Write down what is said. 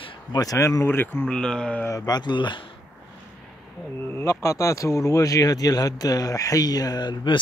بغيت غير نوريكم بعض اللقطات والواجهه ديال هاد حي.